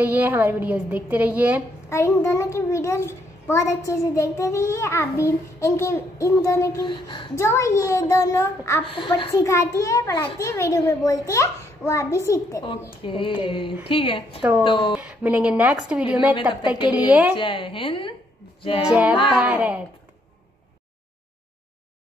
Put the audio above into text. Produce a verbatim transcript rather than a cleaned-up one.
रहिए, हमारे वीडियोस देखते रहिए। और इन दोनों की वीडियोस बहुत अच्छे से देखते रहिए। आप भी इनके इन दोनों की जो ये दोनों आपको पढ़ सिखाती है, पढ़ाती है, वीडियो में बोलती है, वो आप भी सीखते रहिए। ओके ठीक है, तो, तो मिलेंगे नेक्स्ट वीडियो में, तब तक के लिए जय हिंद, जय भारत।